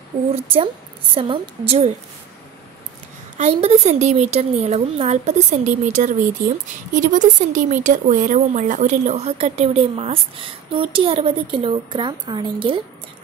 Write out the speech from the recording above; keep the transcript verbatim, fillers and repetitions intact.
ഊർജം സമം ജുൾ. അമ്പത് സെൻറ്റിമീറ്റർ നീളവും നാൽപ്പത് സെൻറ്റിമീറ്റർ വീതിയും ഇരുപത് സെൻറ്റിമീറ്റർ ഉയരവുമുള്ള ഒരു ലോഹക്കട്ടയുടെ മാസ് നൂറ്റി അറുപത് കിലോഗ്രാം ആണെങ്കിൽ.